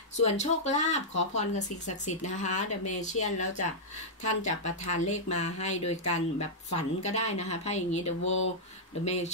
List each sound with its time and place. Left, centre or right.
0.2 s a woman's voice: centre
8.2 s speech: left
9.0 s a woman's voice: centre